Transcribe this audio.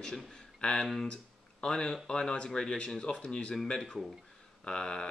And ionizing radiation is often used in medical